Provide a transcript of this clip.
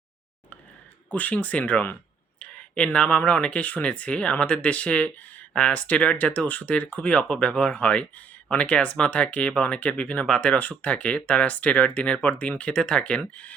Cushing syndrome, এর নাম আমরা অনেকেই শুনেছি। আমাদের দেশে স্টেরয়েড জাতীয় ওষুধের খুবই অপব্যবহার হয়। অনেকে অ্যাজমা থাকে বা অনেকের বিভিন্ন বাতের অসুখ থাকে, তারা স্টেরয়েড দিনের পর দিন খেতে থাকেন।